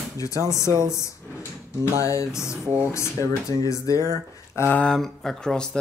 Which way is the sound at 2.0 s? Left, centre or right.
Left.